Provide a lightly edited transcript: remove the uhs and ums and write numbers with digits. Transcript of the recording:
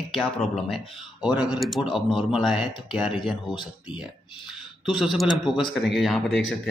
क्या प्रॉब्लम है और अगर रिपोर्ट अबनॉर्मल आया है तो क्या रीज़न हो सकती है। तो सबसे पहले हम फोकस करेंगे, यहाँ पर देख सकते हैं।